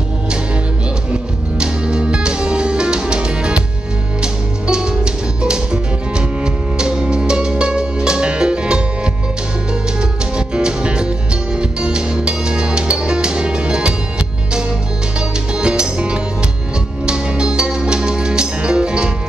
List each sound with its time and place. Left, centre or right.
1.6 s music: centre
10.3 s music: centre
15.1 s music: centre